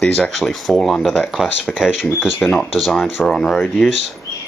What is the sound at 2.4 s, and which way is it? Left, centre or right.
Speech, centre.